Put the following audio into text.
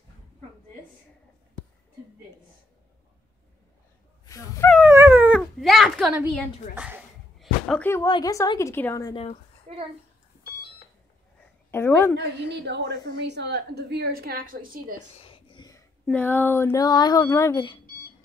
From this to this. So, that's gonna be interesting. Okay, well, I guess I get to get on it now. Your turn. Everyone? Wait, no, you need to hold it for me so that the viewers can actually see this. No, I hold my video.